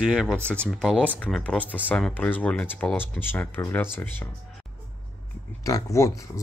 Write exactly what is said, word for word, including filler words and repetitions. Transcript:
Вот с этими полосками просто сами произвольно эти полоски начинают появляться, и все. Так, вот.